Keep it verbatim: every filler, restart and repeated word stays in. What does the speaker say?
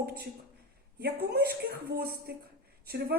Як у мишки хвостик, червоно.